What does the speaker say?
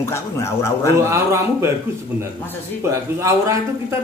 Muka aku gimana aura-aura? Oh, auramu bagus sebenarnya. Masa sih? Bagus. Aura itu kita.